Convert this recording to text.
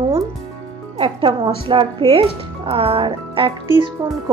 নুন, একটা মশলার পেস্ট আর 1 স্পুন।